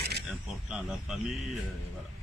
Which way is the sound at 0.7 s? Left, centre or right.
Centre.